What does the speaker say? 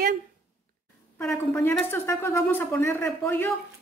Para acompañar estos tacos vamos a poner repollo.